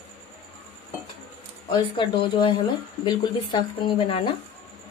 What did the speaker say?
और इसका डो जो है हमें बिल्कुल भी सख्त नहीं बनाना।